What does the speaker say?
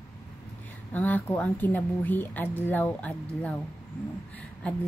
Ang ako ang kinabuhi adlaw-adlaw, no?